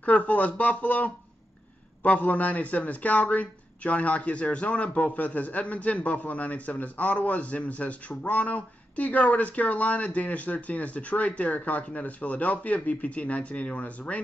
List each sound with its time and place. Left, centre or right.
0.0 s speech: left